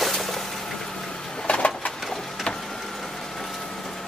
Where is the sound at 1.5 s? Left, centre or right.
Left.